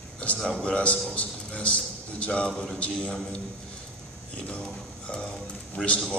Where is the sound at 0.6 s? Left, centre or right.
Centre.